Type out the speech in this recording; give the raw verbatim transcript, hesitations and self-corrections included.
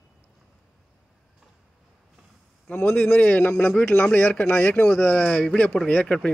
நம்ம வந்து இதுமாதிரி நம்ம நம்ம வீட்டில் நாமளே ஏற்க நான் ஏற்கனவே ஒரு வீடியோ போட்டிருக்கேன் ஏர் கட் பண்ணி.